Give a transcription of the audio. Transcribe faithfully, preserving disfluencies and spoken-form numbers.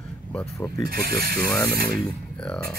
But for people just to randomly uh,